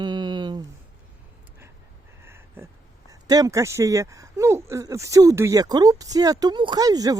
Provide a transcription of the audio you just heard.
Темка ще є. Ну, всюди є корупція, тому хай вже.